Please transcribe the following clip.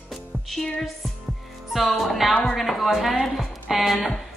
Cheers. So now we're gonna go ahead and